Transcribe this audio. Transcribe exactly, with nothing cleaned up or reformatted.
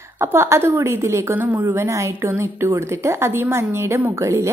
അപ്പോൾ അതുകൂടി ഇതിലേക്കൊന്ന് മുഴുവനായിട്ടൊന്ന് ഇട്ട് കൊടുത്തിട്ട് അത് ഈ മഞ്ഞയുടെ മുകളിൽ